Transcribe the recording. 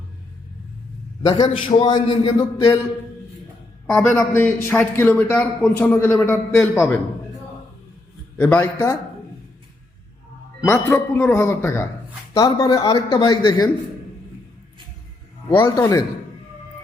দেখেন, সোয়া ইঞ্জিন কিন্তু তেল পাবেন আপনি 60 কিলোমিটার, 55 কিলোমিটার তেল পাবেন। এই বাইকটা মাত্র 15,000 টাকা। তারপরে আরেকটা বাইক দেখেন, ওয়ালটনের।